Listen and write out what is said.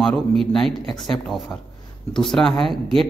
Midnight accept offer. दूसरा है gate.